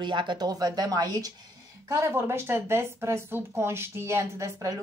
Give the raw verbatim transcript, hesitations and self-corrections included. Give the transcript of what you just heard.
Iată o vedem aici, care vorbește despre subconștient, despre